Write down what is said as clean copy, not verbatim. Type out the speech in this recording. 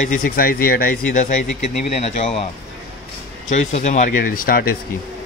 IC, 6 IC, 8 IC, 10 IC, कितनी भी लेना चाहो आप। 2400 से मार्केट स्टार्ट है इसकी।